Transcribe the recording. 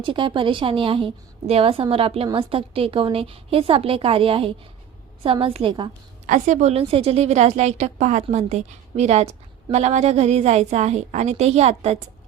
काय परेशानी आहे? देवासमोर आपले मस्तक टेकवणे हेच आपले कार्य आहे, समजले का? असे बोलून सेजल ही विराजला एकटक पाहत म्हणते, विराज, मला माझ्या घरी जायचं आहे आणि तेही आत्ताच.